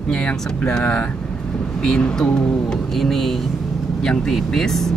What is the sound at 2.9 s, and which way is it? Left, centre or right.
Speech, centre.